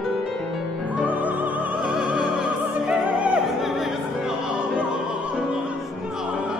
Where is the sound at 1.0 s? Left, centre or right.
Right.